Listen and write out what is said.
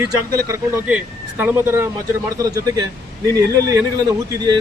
ಈ ಜಾಗದಲ್ಲಿ ಕರ್ಕೊಂಡೋಗಿ ಸ್ಥಳ ಮಜರು ಮಾಡ್ಸೋದ್ರ ಜೊತೆಗೆ ನೀನು ಎಲ್ಲೆಲ್ಲಿ ಹೆಣಗಳನ್ನು ಹೂತಿದೆಯಾ.